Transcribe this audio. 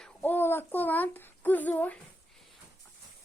Oğlak olan kuzu.